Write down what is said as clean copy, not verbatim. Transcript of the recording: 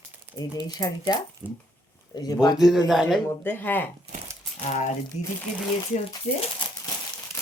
এই যে এই শাড়িটা, এই যে বৌদিরে দেয় নাই? মধ্যে, হ্যাঁ। আর দিদিকে দিয়েছে হচ্ছে।